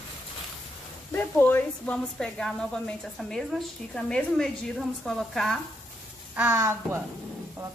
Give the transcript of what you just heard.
Depois, vamos pegar novamente essa mesma xícara, mesma medida, vamos colocar água.